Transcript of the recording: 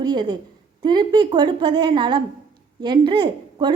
உரியது. திருப்பிக் கொடுப்பதே நலம் என்று.